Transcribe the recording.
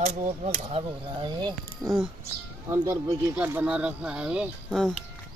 Road में घाट हो रहा है। अंदर बगीचा बना रखा है। हाँ।